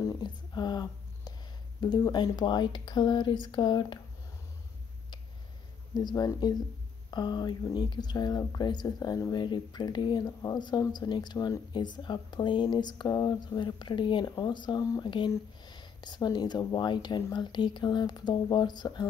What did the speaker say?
Is a blue and white color skirt. This one is a unique style of dresses and very pretty and awesome. So next one is a plain skirt, so very pretty and awesome. Again, this one is a white and multicolor flowers.